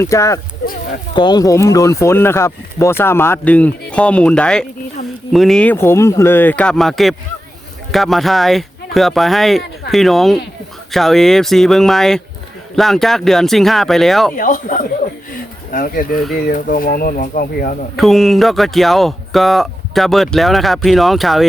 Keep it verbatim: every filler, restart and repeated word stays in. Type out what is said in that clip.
จาก กองผมโดนฝนนะครับบอสามารถดึงข้อมูลได้ มือนี้ผมเลยกลับมาเก็บ กลับมาทายเพื่อไปให้พี่น้องชาว เอ เอฟ ซี เบิงไม้ หลังจากเดือนสิงหาไปแล้ว อ่าโอเคเดี๋ยวดีเดี๋ยวตัวมองโน่นมองกล้องพี่เขาหน่อย ทุ่งดอกกระเจียวก็จะเบิดแล้วนะครับ พี่น้องชาว